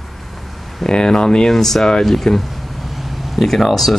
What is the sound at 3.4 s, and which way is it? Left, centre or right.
Speech, centre.